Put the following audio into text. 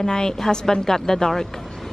And I husband got the dark.